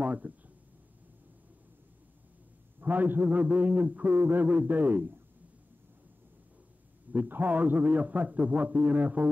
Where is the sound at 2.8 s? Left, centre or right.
Right.